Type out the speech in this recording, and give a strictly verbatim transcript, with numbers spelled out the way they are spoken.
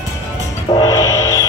(no speech)